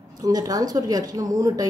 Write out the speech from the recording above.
இந்த ட்ரான்ஸ்ஃபர் ரியாக்ஷனை மூணு டைப்.